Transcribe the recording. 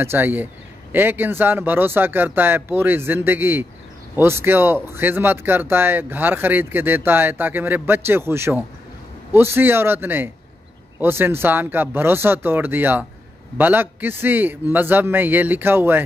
चाहिए। एक इंसान भरोसा करता है, पूरी ज़िंदगी उसको खिदमत करता है, घर ख़रीद के देता है ताकि मेरे बच्चे खुश हों। उसी औरत ने उस इंसान का भरोसा तोड़ दिया। भला किसी मज़हब में ये लिखा हुआ है?